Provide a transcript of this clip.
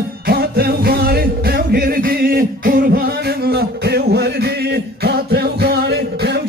Hatem xarî ew girdî, qurbanım la ew werdî. Hatem xarî ew.